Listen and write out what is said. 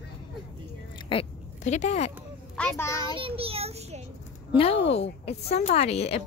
All right, put it back. Bye-bye. In the ocean. No, it's somebody. It